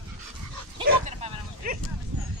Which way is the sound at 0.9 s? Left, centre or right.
Right.